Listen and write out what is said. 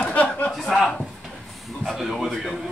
ちさ。後で覚えとけよ。